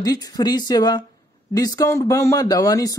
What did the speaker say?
બધી જ ફ્રી સેવા, ડિસ્કાઉન્ટ ભાવમાં દવાની.